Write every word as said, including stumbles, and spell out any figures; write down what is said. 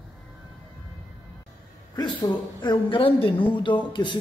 Questo è un grande nudo che si